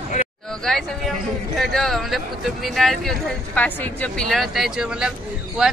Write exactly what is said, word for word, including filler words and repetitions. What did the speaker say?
तो गाइस अभी हम उधर जो मतलब कुतुब मीनार के उधर पास एक जो पिलर होता है जो मतलब वन।